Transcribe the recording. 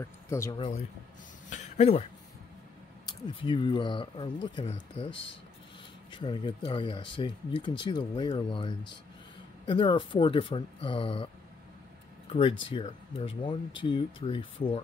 Doesn't really. Anyway, if you are looking at this, trying to get, oh yeah, see, you can see the layer lines. And there are four different grids here. There's 1, 2, 3, 4.